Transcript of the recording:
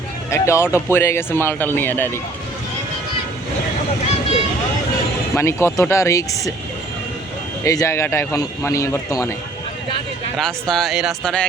একটা অটো পড়ে গেছে মালটাল নিয়ে ডাইরেক্ট। মানে কতটা রিস্ক এই জায়গাটা এখন, মানে বর্তমানে রাস্তা, এই রাস্তাটা।